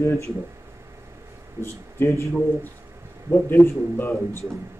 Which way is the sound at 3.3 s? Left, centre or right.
Left.